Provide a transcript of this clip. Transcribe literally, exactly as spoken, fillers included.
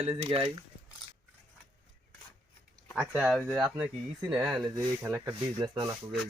জিগাই। আচ্ছা, ওই যে আপনি কি ই চিনেন যে এখানে একটা বিজনেসম্যান আছে যে?